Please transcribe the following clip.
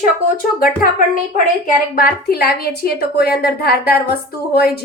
શકો છો, ગઠ્ઠા પણ નહીં પડે. ક્યારેક બહારથી લાવીએ છીએ તો કોઈ અંદર ધારદાર વસ્તુ હોય.